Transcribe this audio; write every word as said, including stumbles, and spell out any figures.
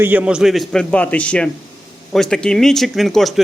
Є можливість придбати ще ось такий мітчик, він коштує.